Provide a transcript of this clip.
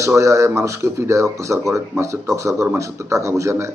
মানুষকে পিটায়, অত্যাচার করে, মানুষের টর্চার করে, মানুষের তো টাকা পয়সা নেয়।